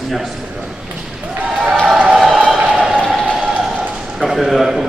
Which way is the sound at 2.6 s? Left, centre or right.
Centre.